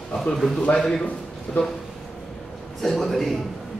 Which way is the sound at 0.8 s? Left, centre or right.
Centre.